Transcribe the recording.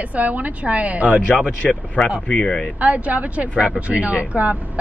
So I want to try it. Java chip frappuccino. Java chip frappuccino.